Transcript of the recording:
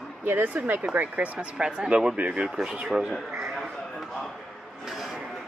Yeah, this would make a great Christmas present. That would be a good Christmas present.